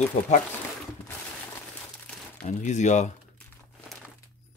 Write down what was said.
So verpackt. Ein riesiger